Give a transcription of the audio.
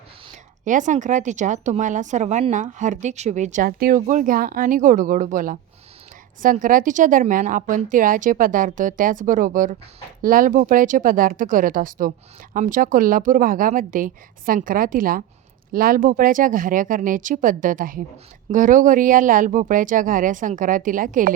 या संक्रांतीच्या तुम्हाला सर्वांना हार्दिक शुभेच्छा. तिळगुळ घ्या आणि गोड गोड बोला. संक्रांतीच्या दरम्यान आपण तिळाचे पदार्थ, त्याचबरोबर लाल भोपळ्याचे पदार्थ करत असतो. आमच्या कोल्हापूर भागामध्ये संक्रांतीला लाल भोपळ्याच्या घाऱ्या करण्याची पद्धत आहे. घरोघरी या लाल भोपळ्याच्या घाऱ्या संक्रांतीला केल्या.